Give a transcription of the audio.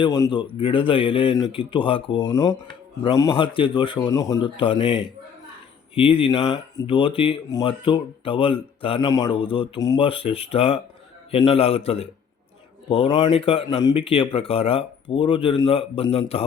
ಒಂದು ಗಿಡದ ಎಲೆಯನ್ನು ಕಿತ್ತು ಹಾಕುವವನು ಬ್ರಹ್ಮಹತ್ಯೆ ದೋಷವನ್ನು ಹೊಂದುತ್ತಾನೆ. ಈ ದಿನ ಧೋತಿ ಮತ್ತು ಟವಲ್ ದಾನ ಮಾಡುವುದು ತುಂಬ ಶ್ರೇಷ್ಠ ಎನ್ನಲಾಗುತ್ತದೆ. ಪೌರಾಣಿಕ ನಂಬಿಕೆಯ ಪ್ರಕಾರ ಪೂರ್ವಜರಿಂದ ಬಂದಂತಹ.